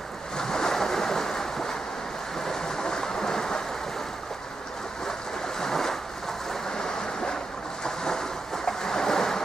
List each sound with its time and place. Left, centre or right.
0.4 s ocean: centre
2.3 s a sound: centre
5.6 s ocean: centre
6.5 s waves: centre
7.8 s ocean: centre